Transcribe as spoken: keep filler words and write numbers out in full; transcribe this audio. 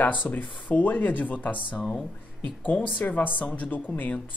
Sobre folha de votação e conservação de documentos.